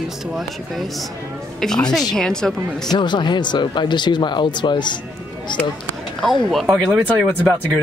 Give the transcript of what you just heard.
Use to wash your face. If you say hand soap, I'm going to No, it's not hand soap. I just use my Old Spice stuff. Oh. Okay, let me tell you what's about to go